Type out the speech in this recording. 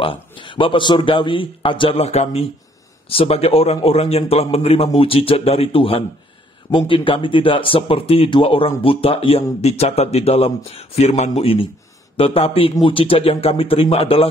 Bapa Surgawi, ajarlah kami sebagai orang-orang yang telah menerima mujizat dari Tuhan. Mungkin kami tidak seperti dua orang buta yang dicatat di dalam firman-Mu ini. Tetapi mujizat yang kami terima adalah